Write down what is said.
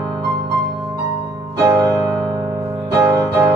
(no speech)